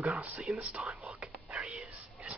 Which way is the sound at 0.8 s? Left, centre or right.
Right.